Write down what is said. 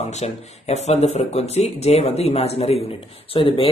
Function. F வந்து frequency, J வந்து imaginary unit. So இது.